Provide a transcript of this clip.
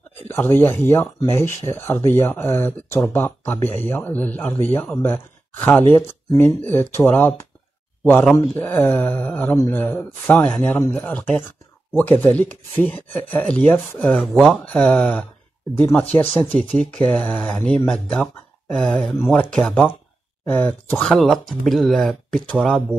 الأرضية هي ماهيش أرضية تربة طبيعية، الأرضية خليط من تراب ورمل، رمل fin يعني رمل رقيق، وكذلك فيه ألياف و des matières synthétiques، يعني مادة مركبة تخلط بالتراب.